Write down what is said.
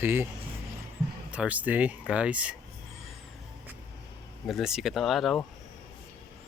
Thursday, guys. Ganda ng sikat ng araw.